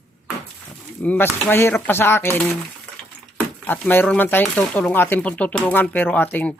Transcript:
Mas mahirap pa sa akin at mayroon man tayong itutulong, ating pong tutulungan, pero ating